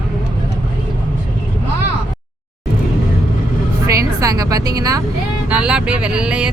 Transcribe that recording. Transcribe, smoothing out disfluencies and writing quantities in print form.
Friends, அங்கே பார்த்தீங்கன்னா நல்லா அப்படியே வெள்ளையாக.